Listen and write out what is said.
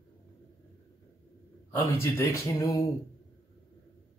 আমি যে দেখিনু।